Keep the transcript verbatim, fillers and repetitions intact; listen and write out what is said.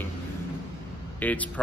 It's